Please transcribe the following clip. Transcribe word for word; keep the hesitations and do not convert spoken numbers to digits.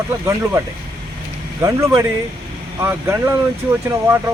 గండ్లు పడ్డాయి. గండ్లు పడి ఆ గండ్ల నుంచి వచ్చిన వాటర్.